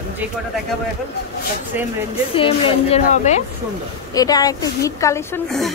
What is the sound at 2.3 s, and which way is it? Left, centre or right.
Speech, centre.